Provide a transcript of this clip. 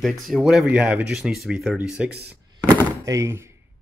Bits, whatever you have, it just needs to be 36. A